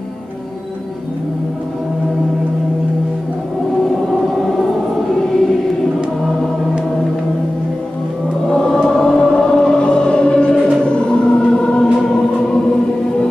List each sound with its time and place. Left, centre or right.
3.9 s a sound: centre
5.1 s choir: centre
8.5 s choir: centre
8.7 s music: centre; by 11.2 s left
11.2 s music: centre